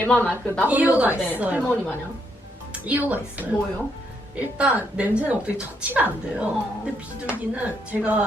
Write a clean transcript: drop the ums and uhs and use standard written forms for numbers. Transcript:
많아. 그 나 홀로 이유가 있어요. 할머니 마냥. 이유가 있어요. 뭐요? 일단 냄새는 어떻게 처치가 안 돼요. 근데 비둘기는 제가.